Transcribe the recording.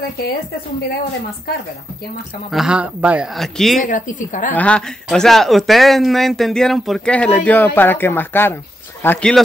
De que este es un video de mascar, ¿verdad? ¿Quién masca más bonito? Ajá, vaya, aquí se gratificará. Ajá, o sea, ustedes no entendieron por qué se les dio para que mascaran. Aquí los